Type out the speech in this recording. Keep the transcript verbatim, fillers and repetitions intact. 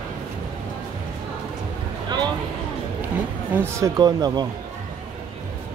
Un, un secondo, mo.